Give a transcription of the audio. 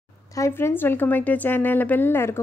Hi friends, welcome back to channel. അപ്പോൾ എല്ലാവർക്കും